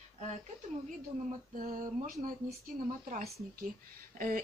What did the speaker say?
К этому виду можно отнести наматрасники.